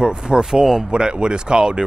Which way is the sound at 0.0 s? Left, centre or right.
Right.